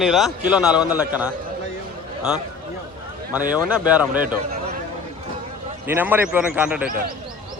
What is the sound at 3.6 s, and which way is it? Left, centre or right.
Speech, centre.